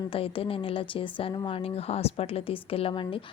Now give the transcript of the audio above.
అయితే నేను ఇలా చేశాను. మార్నింగ్ హాస్పిటల్కి తీసుకెళ్ళామండి.